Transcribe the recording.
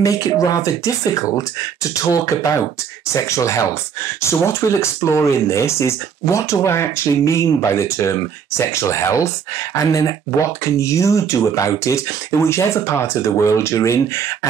Make it rather difficult to talk about sexual health. So what we'll explore in this is, what do I actually mean by the term sexual health? And then what can you do about it in whichever part of the world you're in?